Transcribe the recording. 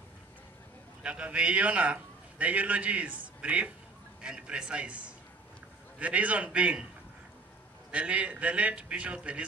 Mtakavyoiona, the eulogy is brief and precise. The reason being, the late Bishop Elizabeth.